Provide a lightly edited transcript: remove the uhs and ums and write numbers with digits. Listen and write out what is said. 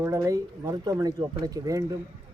உடலை மருத்துவமனைக்கு ஒப்படைக்க வேண்டும்.